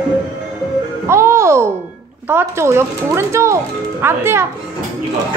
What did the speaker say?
오! 나왔죠? 옆, 오른쪽! 안 돼요. 여기가.